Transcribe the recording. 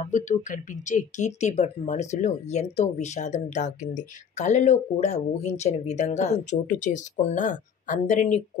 నవ్వుతూ కనిపించే కీర్తి భట్ మనసులో ఎంతో విషాదం దాగింది. కలలో కూడా ఊహించని విధంగా చోటు చేసుకున్న అందరినీ.